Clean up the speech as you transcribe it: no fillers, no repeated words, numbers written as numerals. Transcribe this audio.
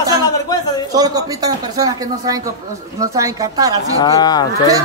Solo copitan a personas que no saben cantar, así que usted.